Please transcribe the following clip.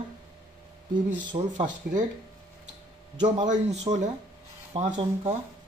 PVC sole first grade. जो हमारा insole है 5 mm का।